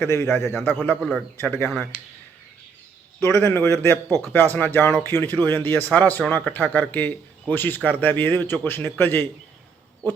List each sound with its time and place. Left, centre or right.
0.0 s a man's voice: left
3.2 s a man's voice: left